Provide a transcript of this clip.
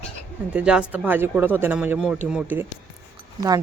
आणि ते जास्त भाजी कुडत होते ना, म्हणजे मोठी मोठी ते. दांडे.